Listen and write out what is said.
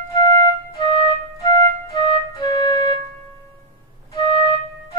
(no speech)